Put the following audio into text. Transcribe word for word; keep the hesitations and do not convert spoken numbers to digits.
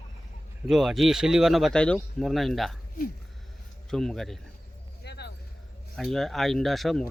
જો હજી છેલ્લી વારનો બતાવી દઉં મોરના ઈંડા ઝૂમ કરીને. અહીંયા આ ઈંડા છે મોર.